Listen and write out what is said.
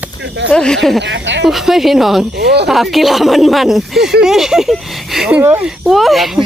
โอ้ยพี่น้องภาพกีฬามันๆ โอ้ย